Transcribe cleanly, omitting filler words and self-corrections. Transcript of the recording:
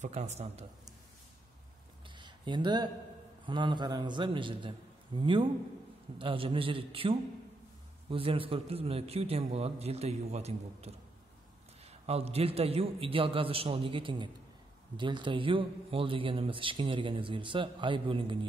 В константа. Енді мынаны қараңыздар, мына жерде ню, мына жерде Q, өздеріңіз көріп тұрсыз, мына Q тең болады дельта U-ға тең болып тұр. Ал дельта U идеал газ үшін ол неге тең еді? Дельта U ол дегеніміз ішкі энергияның өзгерісі I бөлінген.